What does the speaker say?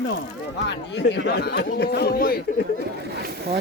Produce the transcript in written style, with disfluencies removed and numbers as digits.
บ่ผ่านอีก โอ้ย